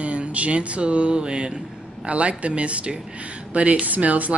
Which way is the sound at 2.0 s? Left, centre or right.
Right.